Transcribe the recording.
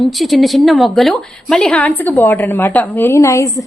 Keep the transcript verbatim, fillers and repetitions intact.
మంచి చిన్న చిన్న మొగ్గలు, మళ్ళీ హ్యాండ్స్ కి బార్డర్ అనమాట. Very nice.